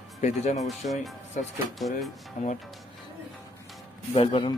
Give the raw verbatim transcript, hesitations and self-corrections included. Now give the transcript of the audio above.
পেতে চান অবশ্যই সাবস্ক্রাইব করে আমার বেল বাটন।